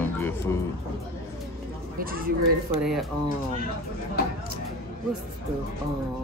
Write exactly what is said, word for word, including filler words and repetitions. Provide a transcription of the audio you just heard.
Good food. Bitches, you ready for that? Um, what's the um?